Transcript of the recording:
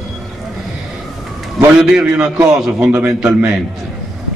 Voglio dirvi una cosa fondamentalmente.